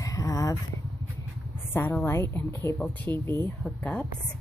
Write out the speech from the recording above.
Have satellite and cable TV hookups.